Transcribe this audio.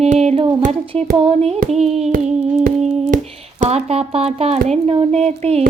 మేలు మరచిపోనిది. ఆట పాటాలెన్నో నేర్పి.